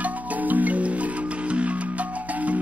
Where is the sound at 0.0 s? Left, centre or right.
Right.